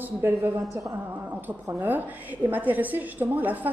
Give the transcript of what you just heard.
une belle veuve entrepreneur, et m'intéresser justement à la